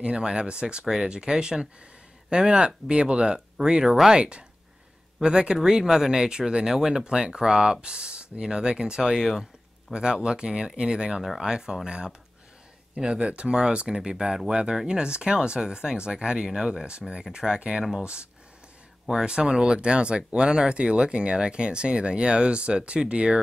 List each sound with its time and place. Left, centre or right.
0.0 s speech: right
3.9 s speech: centre
4.2 s speech: right
9.1 s speech: centre
16.8 s speech: right
19.2 s speech: centre